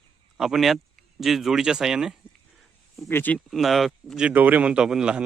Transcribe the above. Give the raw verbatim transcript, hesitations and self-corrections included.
आपण यात जे जोडीच्या साह्याने याची न जे डोवरे म्हणतो आपण लहान.